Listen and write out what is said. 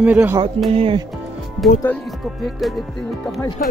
मेरे हाथ में है बोतल, इसको फेंक कर देखते हैं कहाँ जा।